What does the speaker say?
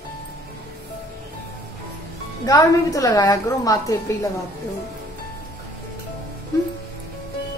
गाल में भी तो लगाया करो, माथे पे ही लगाते हो।